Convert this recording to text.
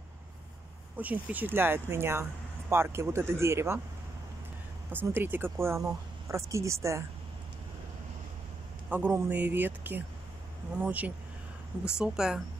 Очень впечатляет меня в парке вот это дерево. Посмотрите, какое оно раскидистое. Огромные ветки. Оно очень высокое.